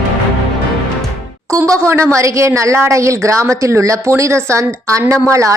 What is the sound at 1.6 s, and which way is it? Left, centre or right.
Speech, right.